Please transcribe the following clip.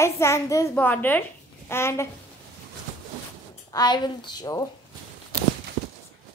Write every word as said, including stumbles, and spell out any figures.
And this border, and I will show.